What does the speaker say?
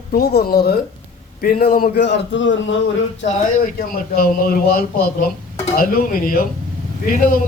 2 burner. പിന്നെ നമുക്ക് അടുത്തത് വരുന്നത് ഒരു ചായ വയ്ക്കാൻ പറ്റാവുന്ന ഒരു വാൽപാത്രം, അലൂമിനിയം. പിന്നെ നമുക്ക്